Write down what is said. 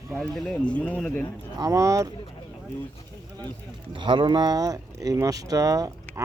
আমার ধারণা এই মাছটা।